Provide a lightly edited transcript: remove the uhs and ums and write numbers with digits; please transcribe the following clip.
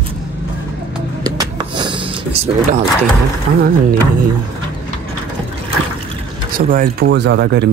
इसमें डालते हैं पानी। सो गाइस बहुत ज़्यादा गर्मी।